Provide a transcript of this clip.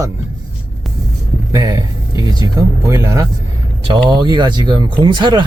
네, 이게 지금 보일라나? 저기가 지금 공사를.